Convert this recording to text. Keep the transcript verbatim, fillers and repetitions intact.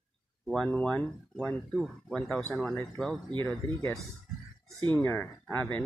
one one one two, one thousand one hundred twelve E. Rodriguez Senior Avenue.